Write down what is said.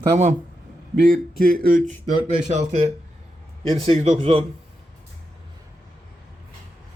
Tamam. 1, 2, 3, 4, 5, 6, 7, 8, 9, 10.